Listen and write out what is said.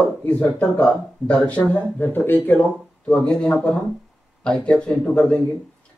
इस वेक्टर का डायरेक्शन है वेक्टर ए के अलोंग, तो अगेन यहाँ पर हम आई कैप से इंटू कर देंगे।